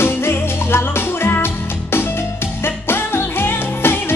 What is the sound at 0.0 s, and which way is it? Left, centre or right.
Music, left.